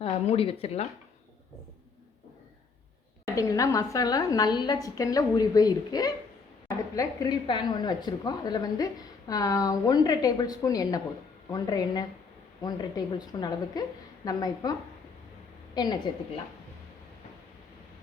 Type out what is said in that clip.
மூடி வச்சிடலாம். பார்த்திங்கன்னா மசாலா நல்லா சிக்கனில் ஊறி போய் இருக்குது. அடுப்பில் கிரில் பேன் ஒன்று வச்சுருக்கோம். அதில் வந்து 1.5 டேபிள் ஸ்பூன் எண்ணெய் போதும். 1.5 டேபிள் ஸ்பூன் அளவுக்கு நம்ம இப்போ எண்ணெய் சேர்த்துக்கலாம்.